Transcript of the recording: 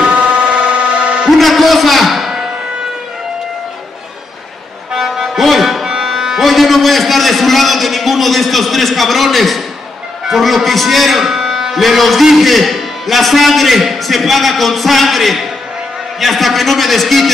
Una cosa. Hoy yo no voy a estar de su lado de ninguno de estos tres cabrones. Por lo que hicieron, le los dije, la sangre se paga con sangre. Y hasta que no me desquite.